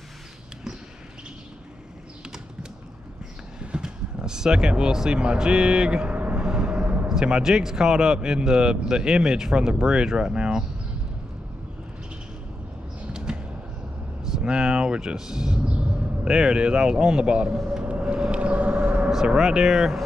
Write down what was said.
A second, we'll see my jig. See, my jig's caught up in the image from the bridge right now. So now we're just, there it is. I was on the bottom. So right there,